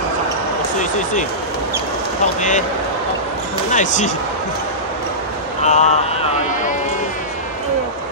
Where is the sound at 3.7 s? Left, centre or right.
Left.